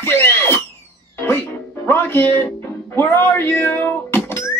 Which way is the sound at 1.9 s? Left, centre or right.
Left.